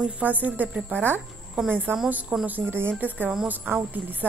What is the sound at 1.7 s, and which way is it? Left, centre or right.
A woman's voice, right.